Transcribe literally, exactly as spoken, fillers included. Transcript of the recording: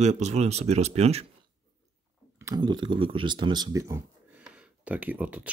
Ja pozwolę sobie rozpiąć. A do tego wykorzystamy sobie o taki oto.